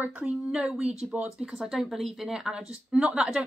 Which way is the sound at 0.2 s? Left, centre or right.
Centre.